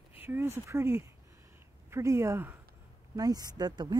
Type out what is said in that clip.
Sure is a pretty nice that the wind.